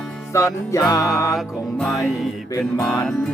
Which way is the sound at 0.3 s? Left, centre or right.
Left.